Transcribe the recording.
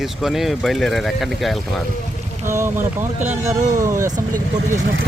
తీసుకొని బయలుదేరారు, ఎక్కడికి వెళ్తున్నారు? మన పవన్ కళ్యాణ్ గారు అసెంబ్లీకి పోటీ చేసినప్పుడు.